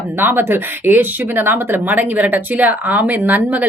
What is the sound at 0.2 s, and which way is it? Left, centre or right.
Speech, right.